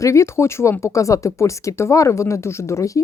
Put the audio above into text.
Привіт, хочу вам показати польські товари, вони дуже дорогі.